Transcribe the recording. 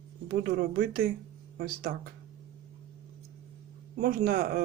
Буду робити ось так. Можна.